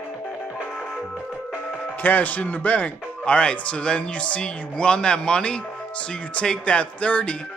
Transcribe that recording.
Cash in the bank. All right, so then you see you won that money. So you take that 30.